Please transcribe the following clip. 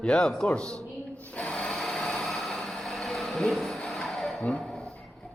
Yeah, of course. Hmm?